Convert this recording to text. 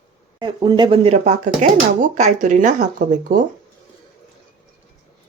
ಉಂಡೆ ಬಂದಿರೋ ಪಾಕಕ್ಕೆ ನಾವು ಕಾಯಿ ತುರಿನ ಹಾಕ್ಕೋಬೇಕು.